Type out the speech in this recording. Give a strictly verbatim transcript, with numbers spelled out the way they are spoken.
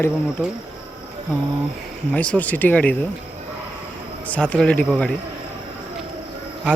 ಗಾಡಿ ಬಂದ್ಬಿಟ್ಟು ಆ, ಮೈಸೂರು ಸಿಟಿ ಗಾಡಿ ಇದು, ಸಾತಗಳ್ಳಿ ಡಿಪೋ ಗಾಡಿ.